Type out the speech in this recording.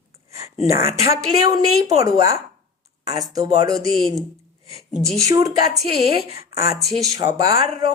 না থাকলেও নেই পরোয়া, আজ তো বড়দিন, যিশুর কাছে আছে সবার।